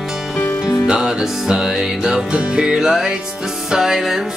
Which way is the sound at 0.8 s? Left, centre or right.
Centre.